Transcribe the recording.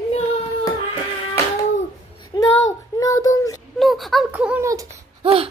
No! No, no, don't, no, I'm cornered.